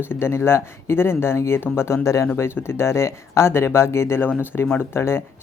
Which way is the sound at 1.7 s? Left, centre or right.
Left.